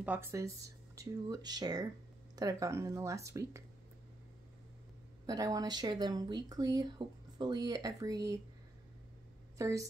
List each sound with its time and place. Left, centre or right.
0.0 s speech: centre
5.2 s speech: centre
9.6 s a woman's voice: centre